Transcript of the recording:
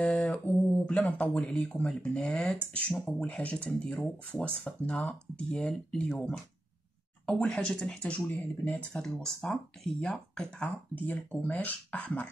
وبلا ما نطول عليكم البنات، شنو أول حاجة تنديروا في وصفتنا ديال اليوم؟ أول حاجة تنحتاجوا ليها البنات في هذه الوصفة هي قطعه ديال قماش أحمر.